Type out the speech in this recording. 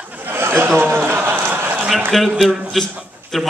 They're